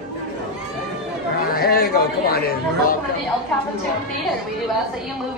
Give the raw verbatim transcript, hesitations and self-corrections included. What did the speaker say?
Uh, here you go. Come on in. Welcome to the El Capitan Theater. We do ask that you move.